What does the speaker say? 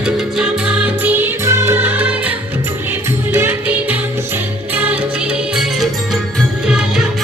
तुझ्या मातीवर फुले फुलती नक्षत्राची. फुलाला.